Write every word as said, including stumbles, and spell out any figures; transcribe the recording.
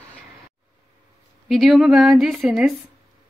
Videomu beğendiyseniz